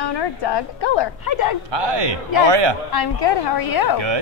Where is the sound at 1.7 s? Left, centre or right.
Right.